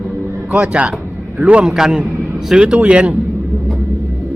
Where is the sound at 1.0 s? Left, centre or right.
Right.